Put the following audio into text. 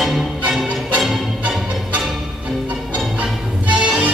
(no speech)